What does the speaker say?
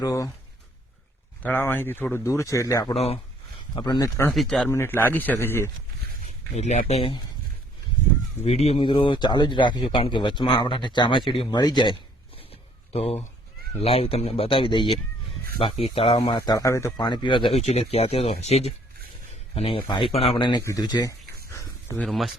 તો તળાવ અહીંથી થોડું દૂર છે, એટલે આપણને 3થી 4 મિનિટ લાગી શકે છે. એટલે આપણે વિડીયો મિત્રો ચાલુ જ રાખીશું, કારણ કે વચમાં આપણને ચામાચીડિયું મળી જાય તો લાઈવ તમને બતાવી દઈએ. બાકી તળાવે તો પાણી પીવા ગયું છે, એટલે ત્યાં તો હશે જ. અને ભાઈ પણ આપણને કીધું છે તો મિત્રો મસ્ત.